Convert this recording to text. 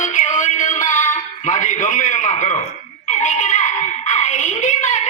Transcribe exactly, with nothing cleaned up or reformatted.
કે ઉર્દુમાં? માજી, ગમે એમાં કરો. દીકરા, આ હિન્દીમાં.